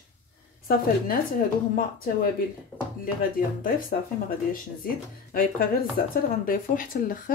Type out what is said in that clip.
صافي البنات، هادو هما التوابل اللي غادي نضيف. صافي ما غاديش نزيد، غيبقى غير الزعتر غنضيفو حتى الآخر.